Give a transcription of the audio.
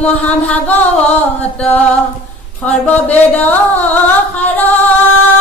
মহাভাগৱত সৰ্ববেদ সাৰ।